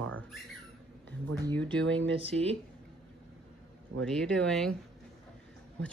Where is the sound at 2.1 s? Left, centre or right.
Right.